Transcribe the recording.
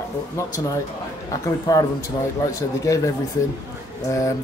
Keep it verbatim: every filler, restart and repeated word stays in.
But not tonight. I can be proud of them tonight. Like I said, they gave everything. Um,